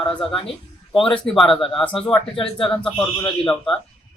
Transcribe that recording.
12 जागा आणि काँग्रेसनी 12 जागा, असा जो 48 जागांचा फॉर्म्युला दिला होता.